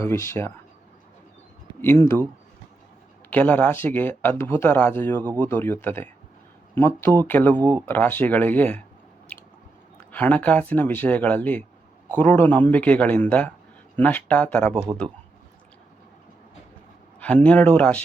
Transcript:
ಭವಿಷ್ಯ. ಇಂದು ಕೆಲ ರಾಶಿಗೆ ಅದ್ಭುತ ರಾಜಯೋಗವು ದೊರೆಯುತ್ತದೆ ಮತ್ತು ಕೆಲವು ರಾಶಿಗಳಿಗೆ ಹಣಕಾಸಿನ ವಿಷಯಗಳಲ್ಲಿ ಕುರುಡು ನಂಬಿಕೆಗಳಿಂದ ನಷ್ಟ ತರಬಹುದು. 12 ರಾಶಿ.